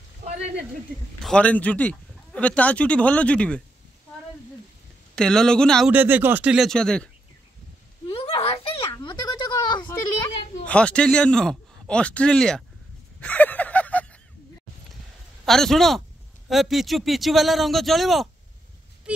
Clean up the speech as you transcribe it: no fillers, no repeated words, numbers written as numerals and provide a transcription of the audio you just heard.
Foreign ଚୁଟି। ଏବେ ତା ଚୁଟି ଭଲ ଚୁଟି ବେ। ତେଲ ଲଗୁନି। ଆଉ ଗୋଟେ ଦେଖ, ଅଷ୍ଟ୍ରେଲିଆ ଛୁଆ ଦେଖ। ମୁଁ କଣ ଅଷ୍ଟ୍ରେଲିଆ? ମତେ କହୁଛ କଣ ଅଷ୍ଟ୍ରେଲିଆ? ଅଷ୍ଟ୍ରେଲିଆ ନୁହଁ, ଅଷ୍ଟ୍ରେଲିଆ। ଆରେ ଶୁଣ, ଏ ପିଚୁ ପିଚୁ ବାଲା ରଙ୍ଗ ଚଳିବ?